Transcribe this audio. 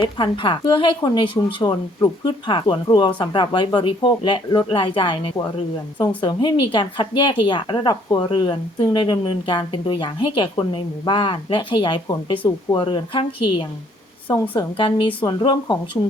ล็ดพันธุ์ผัก เพื่อให้คนในชุมชนปลูกพืชผักสวนครัวสำหรับไว้บริโภคและลดรายจ่ายในครัวเรือน ส่งเสริมให้มีการคัดแยกขยะระดับครัวเรือน ซึ่งได้ดำเนินการเป็นตัวอย่างให้แก่คนในหมู่บ้าน และขยายผลไปสู่ครัวเรือนข้างเคียง ส่งเสริมการมีส่วนร่วมของชุม